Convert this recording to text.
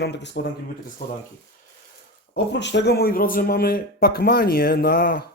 Takie składanki, lubię takie składanki. Oprócz tego, moi drodzy, mamy Pac-Manię na